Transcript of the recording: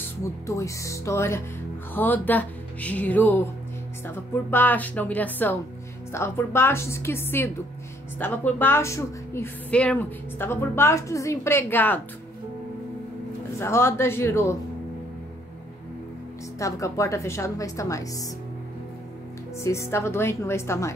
Mudou a história, a roda girou. Estava por baixo da humilhação, estava por baixo esquecido, estava por baixo enfermo, estava por baixo desempregado. Mas a roda girou. Estava com a porta fechada, não vai estar mais. Se estava doente, não vai estar mais.